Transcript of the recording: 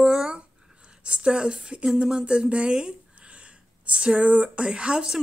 Stuff in the month of May. So I have some